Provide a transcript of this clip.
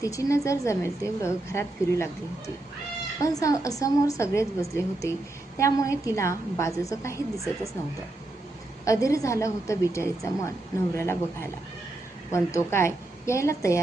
तिची नजर जमेल तेवढं घरात फिरू लागली होती. पण समोर सगळेच बसले होते, त्यामुळे तिला बाजूचं काही दिसतच नव्हतं. अधीर झालं होतं बिचारीचं मन नवऱ्याला बघायला. पण तो काय यायला तयार.